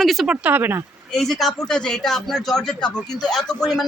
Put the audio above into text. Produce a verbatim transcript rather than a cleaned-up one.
কিছু পড়তে হবে না। এই যে কাপড়টা যে এটা আপনার জর্জেট কাপড়, কিন্তু এত পরিমাণ।